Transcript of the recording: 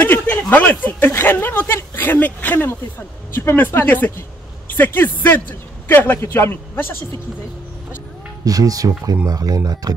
Marlène, Remets mon téléphone. Remets mon téléphone. Tu peux m'expliquer c'est qui? C'est qui Z cœur là que tu as mis? Va chercher c'est qui Z. J'ai surpris Marlène en train.